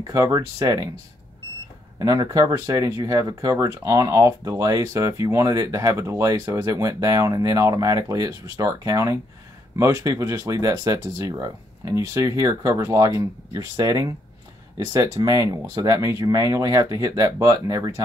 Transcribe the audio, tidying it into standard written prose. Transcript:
Coverage settings. And under coverage settings, you have a coverage on-off delay. So if you wanted it to have a delay, so as it went down and then automatically it would start counting, most people just leave that set to 0. And you see here, coverage logging, your setting is set to manual. So that means you manually have to hit that button every time.